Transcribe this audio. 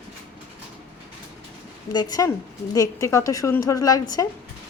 দেখছেন দেখতে কত সুন্দর লাগছে।